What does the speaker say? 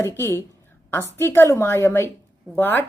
అస్థికలు మాయమై వాటి.